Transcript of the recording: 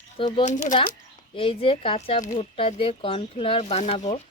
তো বন্ধুরা, এই যে কাঁচা ভুট্টা দিয়ে কর্নফ্লাওয়ার বানাবো।